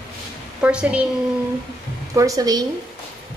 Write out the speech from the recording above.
Porcelain.